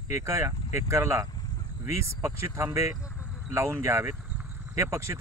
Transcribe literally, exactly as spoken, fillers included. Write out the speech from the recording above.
एका एकरला वीस पक्षी थांबे लावून घ्यावेत. हे पक्षी.